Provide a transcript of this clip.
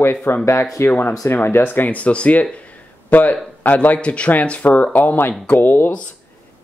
Away from back here when I'm sitting at my desk, I can still see it. But I'd like to transfer all my goals.